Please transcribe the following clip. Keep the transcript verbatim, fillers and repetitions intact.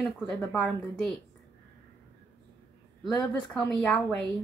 Pentacles at the bottom of the deck. Love is coming y'all way.